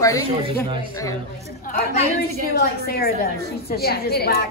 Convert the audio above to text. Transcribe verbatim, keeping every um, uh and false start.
Yours is nice too. All right, maybe we should do like Sarah does. She says she just whacks.